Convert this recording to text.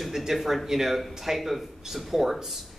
Of the different, type of supports.